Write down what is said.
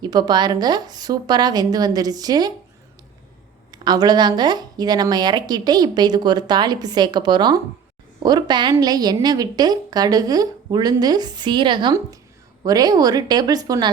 இப்போ பாருங்கள், சூப்பராக வெந்து வந்துருச்சு. அவ்வளோதாங்க. இதை நம்ம இறக்கிட்டு இப்போ இதுக்கு ஒரு தாளிப்பு சேர்க்க போகிறோம். ஒரு பேனில் எண்ணெய் விட்டு கடுகு, உளுந்து, சீரகம், ஒரே ஒரு டேபிள் ஸ்பூன்.